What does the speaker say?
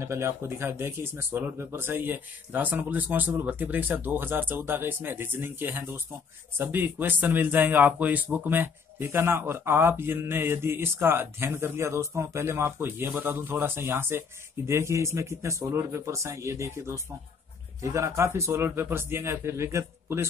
पहले आपको दिखाया, देखिए इसमें सोलर पेपर है। ये राजस्थान पुलिस कांस्टेबल भर्ती परीक्षा 2014 का इसमें रीजनिंग के हैं दोस्तों, सभी क्वेश्चन मिल जाएंगे आपको इस बुक में, ठीक है ना। और आप ने यदि इसका अध्ययन कर लिया दोस्तों, पहले मैं आपको ये बता दूं थोड़ा सा यहाँ से कि देखिए इसमें कितने सोलर पेपर्स हैं, ये देखिए दोस्तों, ठीक है ना, काफी सोलर पेपर्स दिए गए। फिर विगत पुलिस।